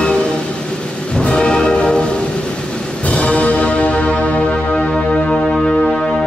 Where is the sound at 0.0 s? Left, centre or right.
Centre.